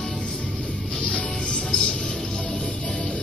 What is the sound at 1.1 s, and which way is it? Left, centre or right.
Music, left.